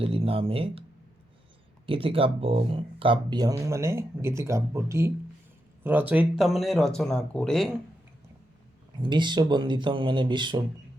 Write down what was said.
নামে গীতিকাব্য, কাব্যং মানে গীতিকাব্যটি, রচয়িতা মানে রচনা করে, বিশ্ববন্দিতং মানে বিশ্ব।